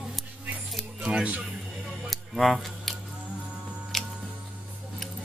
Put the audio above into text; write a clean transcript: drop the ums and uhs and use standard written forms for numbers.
Ngon. Ngon.